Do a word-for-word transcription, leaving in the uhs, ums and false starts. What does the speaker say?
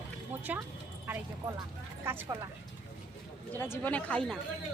মোচা আর এই যে কলা, কাঁচকলা, যেটা জীবনে খাই না।